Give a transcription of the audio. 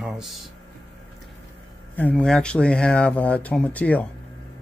House. And we actually have a tomatillo.